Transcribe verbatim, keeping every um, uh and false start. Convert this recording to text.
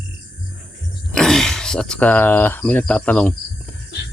At saka may nagtatanong.